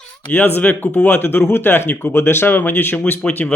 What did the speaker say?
Я звик купувати дорогу техніку, бо дешеве мені чомусь потім.